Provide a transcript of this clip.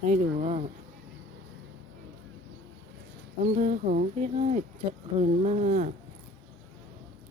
ให้ดูว่า อำเภอของพี่อ้อยเจริญมาก